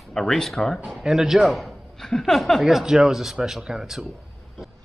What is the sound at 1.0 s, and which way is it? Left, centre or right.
A man's voice, centre.